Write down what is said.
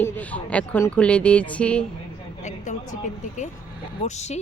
এখন খুলে দিয়েছি। একদম ছিপের থেকে বড়শি।